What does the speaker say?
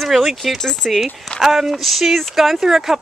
Really cute to see. She's gone through a couple.